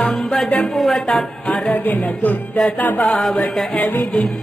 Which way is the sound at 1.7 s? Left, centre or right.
Left.